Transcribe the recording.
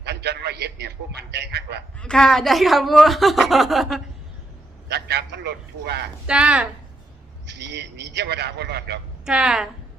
สัญจรร้อยเอ็ดเนี่ยผู้มั่นใจคักละ ค่ะ ได้ค่ะปู่ จัดการมันลดผู้ว่า จ้า หนีเทวดาบ่รอดดอก ค่ะ